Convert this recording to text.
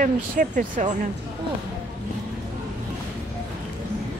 Shepherd's on.